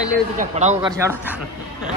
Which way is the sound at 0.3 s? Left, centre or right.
Centre.